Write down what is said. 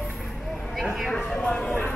Thank you.